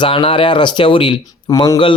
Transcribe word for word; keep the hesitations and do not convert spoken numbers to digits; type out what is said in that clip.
जाणाऱ्या रस्त्यावरील मंगल.